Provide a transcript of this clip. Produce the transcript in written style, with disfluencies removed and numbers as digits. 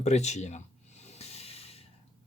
Причинам.